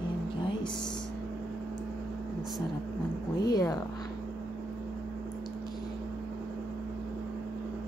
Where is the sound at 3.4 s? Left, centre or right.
Centre.